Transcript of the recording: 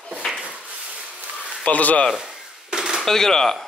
Baltasar, hvað ertu að gera?